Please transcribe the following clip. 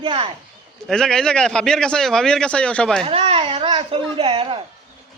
এই জায়গায়, এই জায়গায়, ফাবিয়ার কাছে আইও, ফাবিয়ার কাছে আইও সবাই। এরা ছবি উঠায় এরা।